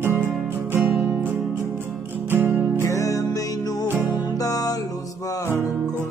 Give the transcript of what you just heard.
Que me inunda los barcos.